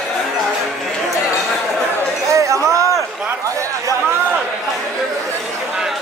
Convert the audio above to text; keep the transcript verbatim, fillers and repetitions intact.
Hey, Amar! Amar!